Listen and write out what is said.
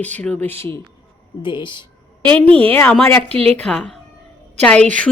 বেশিরও বেশি দেশ। এ নিয়ে আমার একটি লেখা চাই।